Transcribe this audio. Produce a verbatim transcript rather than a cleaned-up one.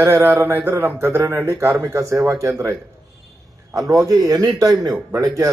ಬೇರೆ ಯಾರನ್ನ ಇದ್ರೆ ನಮ್ಮ ಕದ್ರೇನಹಳ್ಳಿ ಕಾರ್ಮಿಕ ಸೇವಾ ಕೇಂದ್ರ ಇದೆ, ಅಲ್ಲಿ ಹೋಗಿ ಎನಿ ಟೈಮ್ ನೀವು ಬೆಳಗ್ಗೆ.